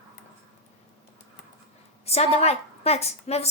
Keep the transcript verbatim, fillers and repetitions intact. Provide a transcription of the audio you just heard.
Все, давай, Макс, ми.